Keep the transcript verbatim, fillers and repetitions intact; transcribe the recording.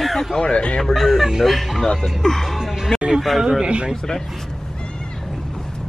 I want a hamburger, no nothing. Any fries or other drinks today?